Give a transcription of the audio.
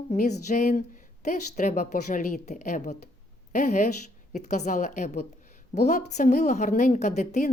Міс Джейн теж треба пожаліти, Ебот. Еге ж, відказала Ебот, була б це мила гарненька дитина.